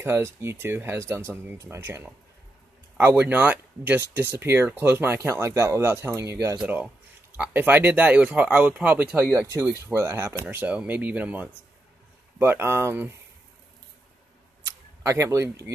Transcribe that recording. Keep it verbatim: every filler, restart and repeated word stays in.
Because YouTube has done something to my channel. I would not just disappear, close my account like that without telling you guys at all. If I did that, it would pro- I would probably tell you like two weeks before that happened or so, maybe even a month. But, um, I can't believe